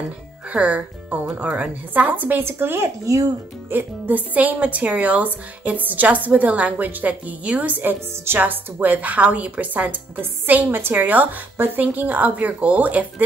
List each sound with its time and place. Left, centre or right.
0.5 s speech: right
3.7 s a woman's voice: right